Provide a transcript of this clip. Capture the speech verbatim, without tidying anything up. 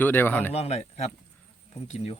จุได้ป่ะครับเนี่ย ลองลองเลยครับ ผมกินอยู่